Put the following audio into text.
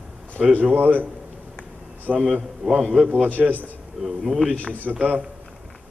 Переживали. Саме вам випала честь в новорічні свята.